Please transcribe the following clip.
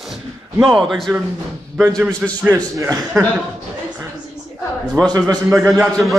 No, także będzie, myślę, śmiesznie. Zwłaszcza z naszym naganiaczem.